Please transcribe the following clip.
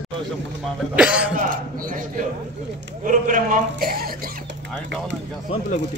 Gurubrahmam.